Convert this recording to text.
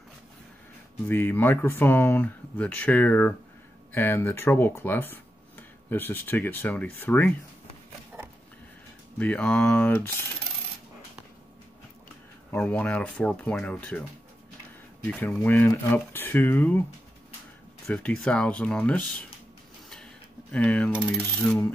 The microphone, the chair, and the treble clef. This is ticket 73. The odds are 1 out of 4.02. You can win up to 50,000 on this. And let me zoom